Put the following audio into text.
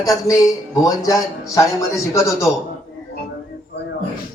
मी भुवनच्या शाळेमध्ये शिकत होतो.